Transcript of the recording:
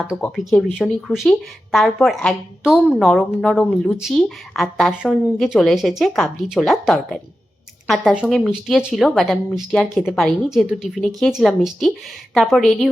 তো কফি খেয়ে ভীষণই খুশি। তারপর একদম নরম নরম লুচি, আর তার সঙ্গে চলে এসেছে কাবলি ছোলার তরকারি, আর তার সঙ্গে মিষ্টিও ছিল, বাট আমি মিষ্টি আর খেতে পারিনি, যেহেতু টিফিনে খেয়েছিলাম মিষ্টি। তারপর রেডি।